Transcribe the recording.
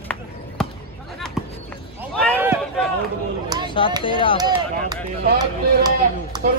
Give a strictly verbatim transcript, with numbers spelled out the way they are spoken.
सात तेरह। सात तेरह।